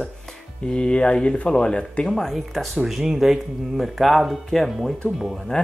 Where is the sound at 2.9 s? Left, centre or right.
Centre.